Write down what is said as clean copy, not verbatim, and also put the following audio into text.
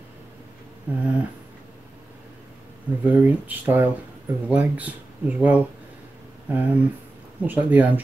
A variant style of legs as well. Looks like the arms